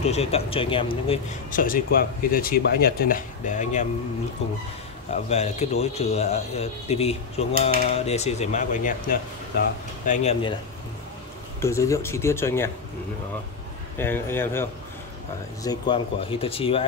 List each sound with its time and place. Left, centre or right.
0.0 s speech: left
5.1 s speech: left
11.6 s speech: centre
13.9 s speech: centre